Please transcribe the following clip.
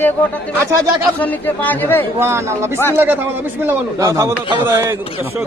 আচ্ছা যাক, নিচে পাওয়া যাবে। সুবহানাল্লাহ, বিসমিল্লাহ কথা বলো, বিসমিল্লাহ বলো। খাবো। দর্শক।